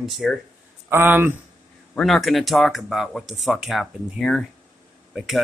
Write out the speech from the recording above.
Here. We're not going to talk about what the fuck happened here because.